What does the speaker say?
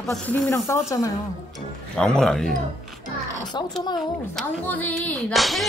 아빠 주님이랑 싸웠잖아요. 싸운 건 아니에요. 아, 싸웠잖아요. 싸운 거지. 나 해외.